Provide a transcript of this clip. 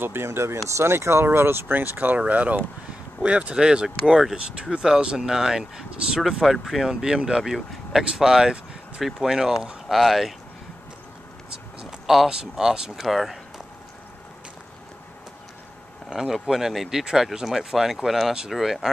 BMW in sunny Colorado Springs, Colorado. What we have today is a gorgeous 2009, it's a certified pre-owned BMW X5 3.0i. It's an awesome, awesome car. And I'm going to point out any detractors I might find, and quite honestly, there really